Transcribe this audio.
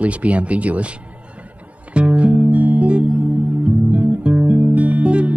Least be ambiguous.